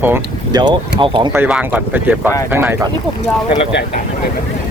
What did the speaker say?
ผมเดี๋ยวเอาของไปวางก่อนไปเก็บก่อนข้างในก่อน นี่ผมยาว เราจ่ายตังค์เลยนะ